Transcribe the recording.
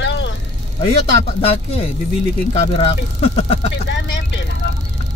Hello. Ay, tapa dake. Bibili king camera ku. Pida ne pin.